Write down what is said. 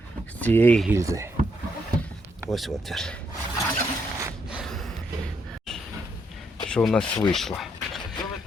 З цієї гільзи. Ось отвір. Що у нас вийшло?